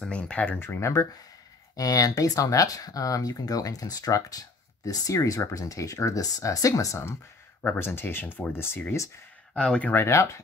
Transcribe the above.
The main pattern to remember. And based on that, you can go and construct this series representation, or this sigma sum representation for this series. We can write it out.